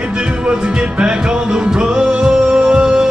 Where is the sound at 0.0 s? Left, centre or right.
Centre.